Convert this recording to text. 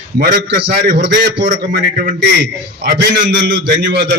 మరొక్కసారి హృదయపూర్వకమైనటువంటి అభినందనలు, ధన్యవాదాలు.